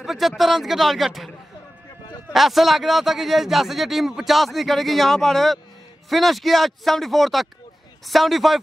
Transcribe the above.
75 run का target. ऐसा लग रहा था कि ये जैसे ये टीम 50 नहीं करेगी, यहाँ पर फिनिश किया 74 तक, 75।